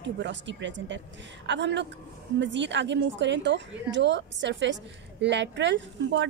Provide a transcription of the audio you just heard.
Tuberosity present है। अब हम लोग मज़ीद आगे मूव करें तो जो surface lateral border.